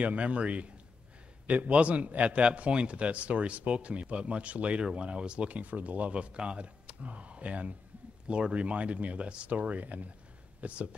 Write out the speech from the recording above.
A memory. It wasn't at that point that that story spoke to me, but much later when I was looking for the love of God. And Lord reminded me of that story, and it's a